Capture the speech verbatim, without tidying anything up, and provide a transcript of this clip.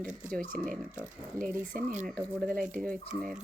അടുത്ത് ചോദിച്ചിട്ടുണ്ടായിരുന്നു കേട്ടോ. ലേഡീസ് തന്നെയാണ് കേട്ടോ കൂടുതലായിട്ട് ചോദിച്ചിട്ടുണ്ടായിരുന്നത്.